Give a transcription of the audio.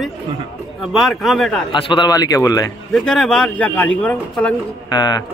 अब बाहर कहाँ बैठा? अस्पताल वाले क्या बोल रहे हैं? वे कह रहे हैं बाहर जा काली पलंग। हाँ।